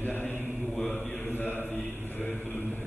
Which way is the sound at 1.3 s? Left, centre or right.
Left.